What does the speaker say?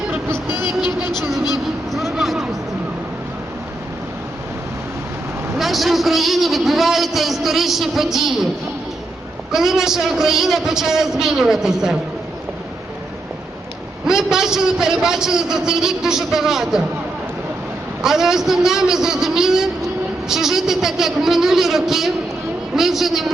Пропустили кілька чоловік з громадськості. В нашій Україні відбуваються історичні події, коли наша Україна почала змінюватися. Ми бачили, перебачили за цей рік дуже багато. Але основне, ми зрозуміли, що жити так, як в минулі роки, ми вже не